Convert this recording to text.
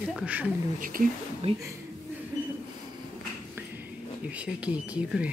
Кошелечки. Ой. И всякие тигры.